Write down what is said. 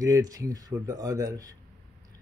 Great things for the others.